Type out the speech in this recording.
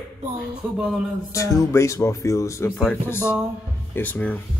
Football on the other side. 2 baseball fields of practice. Football? Yes, ma'am.